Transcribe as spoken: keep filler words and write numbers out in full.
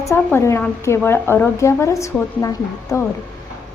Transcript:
याचा परिणाम केवळ आरोग्यावरच होत नाही, तर.